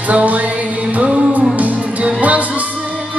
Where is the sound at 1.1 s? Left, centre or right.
Right.